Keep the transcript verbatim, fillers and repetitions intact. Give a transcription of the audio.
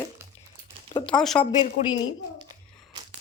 তো তাও সব বের করিনি।